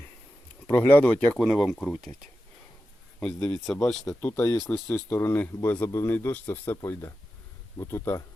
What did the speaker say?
Проглядувати, як вони вам крутять. Ось дивіться, бачите, тут, а якщо з цієї сторони буде забивний дощ, це все пойде. Бо тут.